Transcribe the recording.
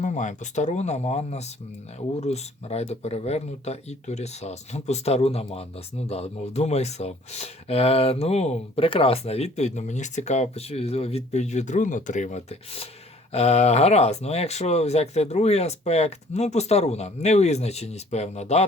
Ми маємо? Пуста руна, Маннас, Урус, Райдо перевернута і Турісас. Ну, пуста руна, Маннас, ну да, мов, думай сам. Ну, прекрасна відповідь, ну мені ж цікаво відповідь від рун отримати. Гаразд, ну якщо взяти другий аспект, ну, пуста руна, невизначеність певна, да?